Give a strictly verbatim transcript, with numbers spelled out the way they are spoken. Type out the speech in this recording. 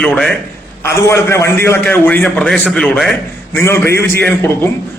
അതുപോലെ തന്നെ വണ്ടികളൊക്കെ ഒഴിഞ്ഞ പ്രദേശത്തിലൂടെ നിങ്ങൾ ഡ്രൈവ് ചെയ്യാൻ കൊടുക്കും.